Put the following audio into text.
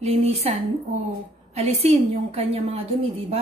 Linisan o alisin yung kanya mga dumi, di ba?